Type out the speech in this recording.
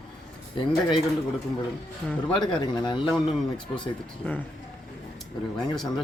എന്റെ കൈ കൊണ്ട് കൊടുക്കുമ്പോഴും ഒരുപാട് കാര്യങ്ങൾ ഞാൻ എല്ലാം ഒന്നും എക്സ്പോസ് ചെയ്തിട്ടില്ല. ഒരു ഭയങ്കര സന്തോഷം.